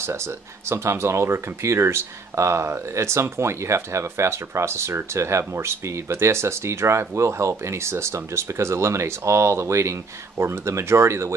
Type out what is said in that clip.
It. Sometimes on older computers, at some point you have to have a faster processor to have more speed, but the SSD drive will help any system just because it eliminates all the waiting, or the majority of the